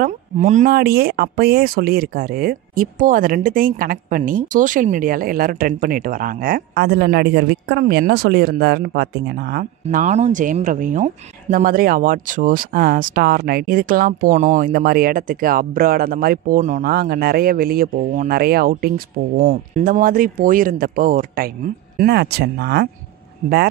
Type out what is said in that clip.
முன்னாடியே அப்பயே சொல்லியிருக்காரு. இப்போது அதை ரெண்டுத்தையும் கனெக்ட் பண்ணி சோஷியல் மீடியாவில் எல்லாரும் ட்ரெண்ட் பண்ணிட்டு வராங்க. அதில் நடிகர் விக்ரம் என்ன சொல்லியிருந்தாருன்னு பார்த்தீங்கன்னா, நானும் ஜெயம் ரவியும் இந்த மாதிரி award shows, star night இதுக்கெல்லாம் போகணும், இந்த மாதிரி இடத்துக்கு அப்ராட் அந்த மாதிரி போகணுன்னா அங்கே நிறைய வெளியே போவோம், நிறைய அவுட்டிங்ஸ் போவோம். இந்த மாதிரி போயிருந்தப்போ ஒரு டைம் என்ன ஆச்சுன்னா,